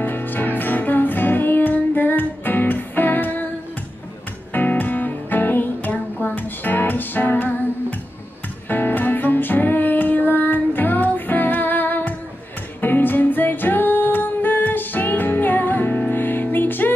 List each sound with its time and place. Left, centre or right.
0.0 s music: left
4.5 s music: left
8.6 s music: left